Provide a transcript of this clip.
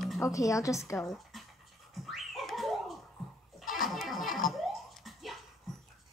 Okay, I'll just go.